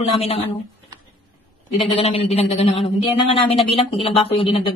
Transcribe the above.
Namin ng ano. Dinagdagan namin ng dinagdagan ng ano. Hindi na nga namin nabilang kung ilang baso yung dinagdag.